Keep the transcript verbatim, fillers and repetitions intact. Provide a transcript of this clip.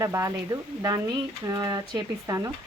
బాగాలేదు, దాన్ని ఆ, చేపిస్తాను.